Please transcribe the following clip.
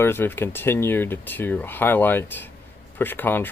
We've continued to highlight PushCon